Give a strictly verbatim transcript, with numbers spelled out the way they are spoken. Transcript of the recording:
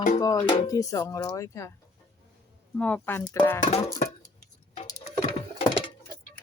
ก็อยู่ที่สองร้อยค่ะ หม้อปานกลางเนาะ